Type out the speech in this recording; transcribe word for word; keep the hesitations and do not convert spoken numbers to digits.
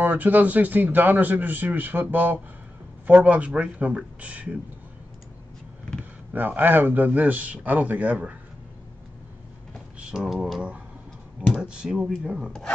two thousand sixteen Donruss Signature Series Football, four box break number two. Now, I haven't done this, I don't think ever. So, uh, let's see what we got.